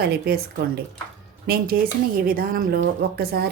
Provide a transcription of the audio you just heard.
కలిపేసుకోండి. నేను చేసిన ఈ విధానంలో ఒక్కసారి.